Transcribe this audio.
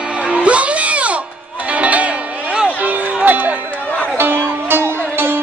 ¡Dios mío!